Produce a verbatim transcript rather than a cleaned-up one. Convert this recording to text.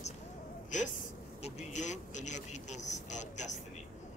This will be your and your people's uh, destiny.